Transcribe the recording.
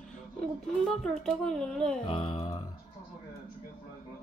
이거 한 바퀴를 떼고 있는데. 아.